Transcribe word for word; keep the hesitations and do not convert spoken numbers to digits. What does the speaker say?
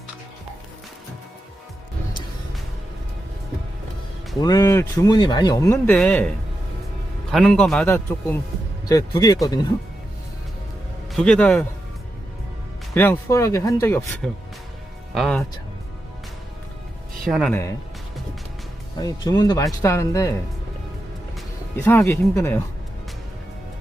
오늘 주문이 많이 없는데 가는 거마다 조금 제가 두 개 했거든요. 두 개 다 그냥 수월하게 한 적이 없어요. 아, 참 희한하네. 아니, 주문도 많지도 않은데 이상하게 힘드네요.